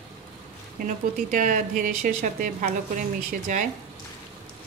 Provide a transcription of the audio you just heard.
যেন প্রতিটা ঢেঁড়সের সাথে ভালো করে মিশে যায়।